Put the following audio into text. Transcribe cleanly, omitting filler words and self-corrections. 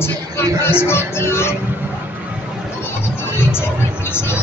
Checkered flag has gone down.